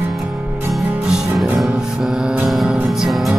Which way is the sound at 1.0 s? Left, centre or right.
Centre.